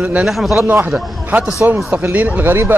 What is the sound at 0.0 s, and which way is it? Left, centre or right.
Speech, centre.